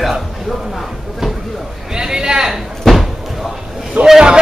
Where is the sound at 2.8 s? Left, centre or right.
Centre.